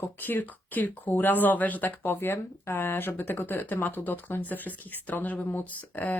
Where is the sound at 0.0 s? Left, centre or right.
Left.